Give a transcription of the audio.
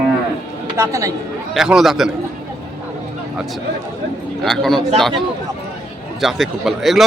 দাঁতে নাই। এখনো দাঁতে নেই। আচ্ছা, এখনো দাঁত, জাতে খুব ভালো এগুলো।